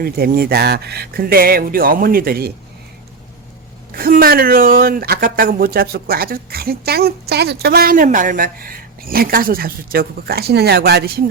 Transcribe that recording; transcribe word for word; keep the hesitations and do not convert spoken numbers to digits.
됩니다. 근데 우리 어머니들이 큰 마늘은 아깝다고 못 잡숫고 아주 짱, 짜, 조그마한 마늘만 맨날 까서 잡숫죠. 그거 까시느냐고 아주 힘.